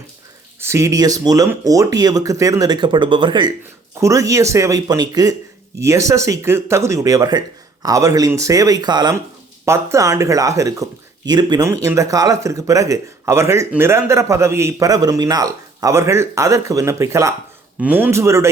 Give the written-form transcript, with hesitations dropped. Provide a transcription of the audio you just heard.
CTS மூலம் ஓடிஏவுக்கு தேர்ந்தெடுக்கப்படுபவர்கள் குறுகிய சேவை பணிக்கு எஸ்எஸ்சிக்கு தகுதியுடையவர்கள். அவர்களின் சேவை காலம் 10 ஆண்டுகளாக இருக்கும். இருப்பினும் இந்த காலத்திற்கு பிறகு அவர்கள் நிரந்தர பதவியை பெற விரும்பினால் அவர்கள் அதற்கு விண்ணப்பிக்கலாம். 3 வருட.